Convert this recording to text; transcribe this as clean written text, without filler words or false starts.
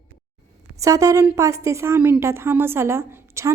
साधारण 5 ते 6 मिनिटात हा मसाला छान.